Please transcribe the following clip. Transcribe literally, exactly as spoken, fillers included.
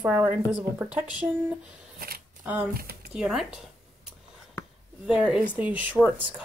Hour Invisible Protection um, deodorant. There is the Schwartz.